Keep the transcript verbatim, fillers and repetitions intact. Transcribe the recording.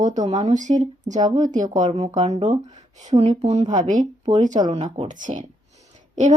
মানুষের যাবতীয় কর্মকাণ্ড সুনিপুণভাবে পরিচালনা করছেন। এভাবে।